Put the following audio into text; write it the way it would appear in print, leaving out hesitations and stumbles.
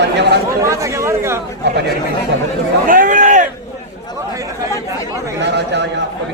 मान्यवरांचं आपण या ठिकाणी स्वागत करूया. विघ्नहराच्या या.